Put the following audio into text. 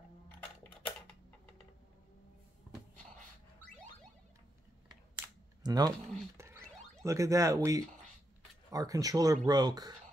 Nope. Look at that. Our controller broke.